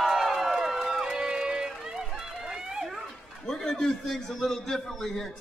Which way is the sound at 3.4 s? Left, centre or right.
Centre.